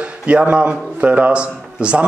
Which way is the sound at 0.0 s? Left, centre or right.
Right.